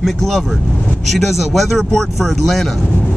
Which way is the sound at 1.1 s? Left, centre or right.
Centre.